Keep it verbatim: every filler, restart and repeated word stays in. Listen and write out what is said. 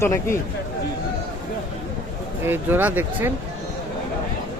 তো নাকি এই জোড়া দেখছেন।